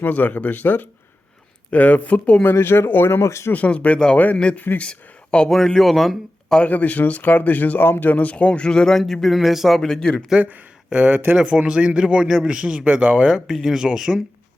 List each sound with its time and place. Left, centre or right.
0.1 s a man's voice: left
2.4 s speech: left
3.5 s a man's voice: left; by 6.6 s centre
6.6 s a man's voice: left
9.2 s a man's voice: centre
10.3 s speech: right
13.3 s a man's voice: centre